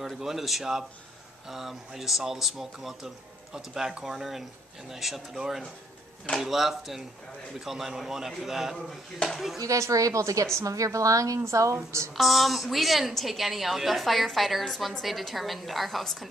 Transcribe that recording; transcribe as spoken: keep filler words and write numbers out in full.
To go into the shop, um, I just saw the smoke come out the out the back corner, and, and I shut the door, and, and we left, and we called nine one one after that. You guys were able to get some of your belongings out? Um, we didn't take any out. The firefighters, once they determined our house couldn't